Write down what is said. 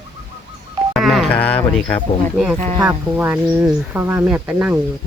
ครับแม่ครับสวัสดีครับผม แม่สุภาพพวนเพราะว่าแม่ไปนั่งอยู่